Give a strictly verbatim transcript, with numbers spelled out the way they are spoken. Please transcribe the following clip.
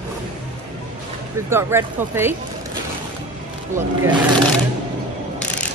We've got Red Puppy. Look at her.